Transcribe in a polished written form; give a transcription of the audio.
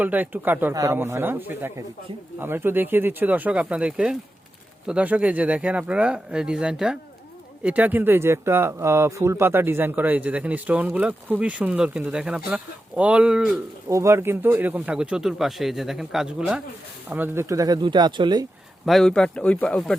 একটু কাটওয়ার্ক করা মনে হয় না? অবশ্যই দেখিয়ে দিচ্ছি। আমরা একটু দেখিয়ে দিচ্ছি দর্শক আপনাদেরকে। তো দর্শক, এই যে দেখেন আপনারা এই ডিজাইনটা, এটা কিন্তু এই যে একটা ফুল পাতা ডিজাইন করা। এই যে দেখেন স্টোনগুলো খুবই সুন্দর কিন্তু, দেখেন আপনারা অল ওভার কিন্তু এরকম থাকবে চতুর্পাশে। এই যে দেখেন কাজগুলা, আমরা যদি একটু দেখাই দুইটা আঁচলেই। ভাই, ওই পাট।